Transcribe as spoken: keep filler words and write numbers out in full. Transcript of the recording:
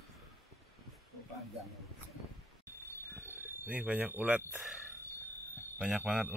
Ini banyak ulat, banyak banget.